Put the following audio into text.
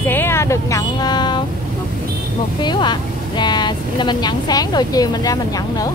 Sẽ được nhận một phiếu ạ. Là mình nhận sáng rồi chiều mình ra mình nhận nữa.